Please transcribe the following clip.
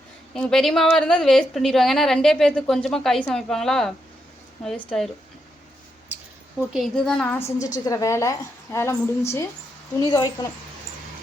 எங்கள் பெரியம்மாவாக இருந்தால் அது வேஸ்ட் பண்ணிடுவாங்க. ஏன்னா ரெண்டே பேர்த்துக்கு கொஞ்சமாக காய் சமைப்பாங்களா, வேஸ்ட் ஆயிரும். ஓகே, இதுதான் நான் செஞ்சிட்ருக்கிற வேலை. வேலை முடிஞ்சு துணி துவைக்கணும்.